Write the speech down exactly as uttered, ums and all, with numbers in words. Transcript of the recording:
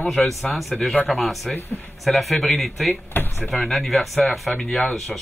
Je le sens, c'est déjà commencé. C'est la fébrilité. C'est un anniversaire familial ce.